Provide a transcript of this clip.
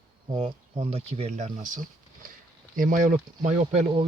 Ondaki veriler nasıl? MyOpel.